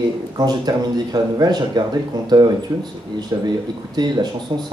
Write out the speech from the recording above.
Et quand j'ai terminé d'écrire la nouvelle, j'ai regardé le compteur iTunes et j'avais écouté la chanson.